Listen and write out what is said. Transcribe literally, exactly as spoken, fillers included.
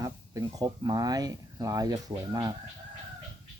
ครับเป็นครบไม้ลายจะสวยมาก